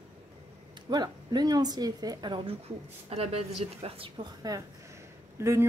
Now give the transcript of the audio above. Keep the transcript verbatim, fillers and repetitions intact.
Voilà, le nuancier est fait. Alors du coup, à la base, j'étais partie pour faire le nuancier.